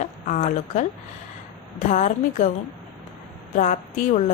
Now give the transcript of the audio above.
ആളുകൾ ധാർമ്മികവും പ്രാപ്തിയുള്ള.